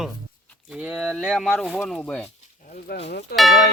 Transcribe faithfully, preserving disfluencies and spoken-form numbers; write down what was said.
એ લે મારું હોનું ભાઈ. હાલ ભાઈ, હું તો.